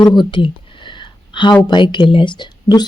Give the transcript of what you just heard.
होतील हा उपाय केल्यास.